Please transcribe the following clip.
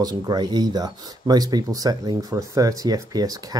Wasn't great either. Most people settling for a 30 FPS.